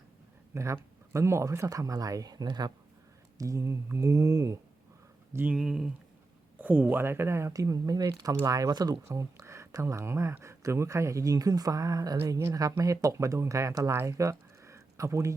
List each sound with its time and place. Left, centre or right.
0.5 s speech: right
3.3 s speech: right
5.5 s speech: centre
6.6 s speech: right
7.5 s speech: right
9.0 s speech: right